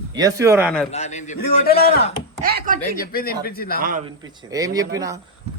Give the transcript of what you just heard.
Yes your honour. నేను చెప్పింది వినిపించిందా? వినిపించింది. ఏం చెప్పినా?